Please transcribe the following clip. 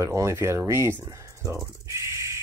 But only if you had a reason. So, shh.